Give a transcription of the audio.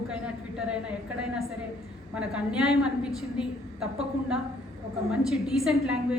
అయినా, ట్విట్టర్ అయినా, ఎక్కడైనా సరే మనకు అన్యాయం అనిపించింది, తప్పకుండా ఒక మంచి డీసెంట్ లాంగ్వేజ్.